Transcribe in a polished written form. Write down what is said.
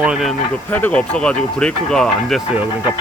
경우에는 그 패드가 없어가지고 브레이크가 안 됐어요. 그러니까.